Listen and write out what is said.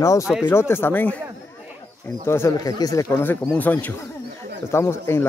Sopilotes también. Entonces lo que aquí se le conoce como un soncho. Estamos en la